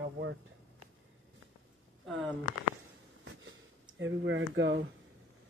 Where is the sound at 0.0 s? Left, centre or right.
Right.